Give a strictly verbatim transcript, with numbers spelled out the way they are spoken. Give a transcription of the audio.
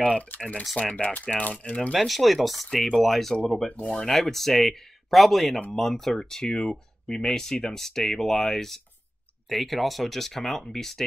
Up and then slam back down. And eventually they'll stabilize a little bit more. And I would say probably in a month or two, we may see them stabilize. They could also just come out and be stable.